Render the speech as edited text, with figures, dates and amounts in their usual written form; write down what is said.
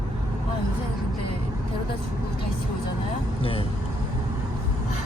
아, 요새는 근데 데려다 주고 다시 집에 오잖아요? 네.